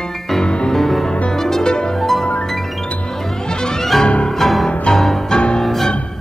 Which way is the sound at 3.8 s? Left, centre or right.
Centre.